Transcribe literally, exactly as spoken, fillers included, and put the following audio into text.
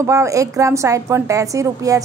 ભાવ એક ગ્રામ સાઠ પોઈન્ટ એંસી રૂપિયા.